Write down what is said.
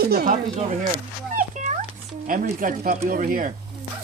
The puppy's over here. Emily's got the puppy over here.